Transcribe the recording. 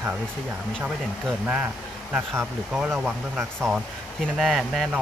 ริษยาไม่ชอบให้เด่นเกินหน้านะครับ หรือก็ระวังเรื่องรักซ้อนที่แน่ๆแน่นอน